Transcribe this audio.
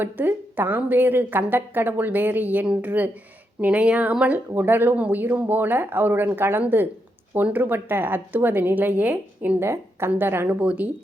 தாம் வேறு கந்தக்கடவுள் வேறு என்று நினையாமல் உடலும் உயிரும் போல அவருடன் கலந்து ஒன்றுபட்ட அத்துவத நிலையே இந்த கந்தர் அனுபூதி.